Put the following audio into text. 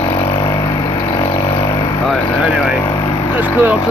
Right, anyway, let's go on to